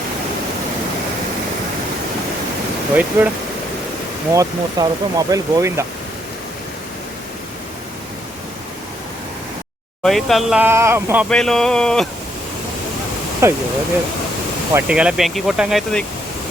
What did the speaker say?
ಹೋಯ್ತು ಬಿಡು. 33,000 ರೂಪಾಯಿ ಮೊಬೈಲ್ ಗೋವಿಂದ. ಹೋಯ್ತಲ್ಲ ಮೊಬೈಲು. ಅಯ್ಯೋ ದೇವ್ರೆ. ಹೊಟ್ಟಿಗೆಲ್ಲ ಬೆಂಕಿ ಕೊಟ್ಟಂಗೆ ಆಯ್ತದ ಈಗ.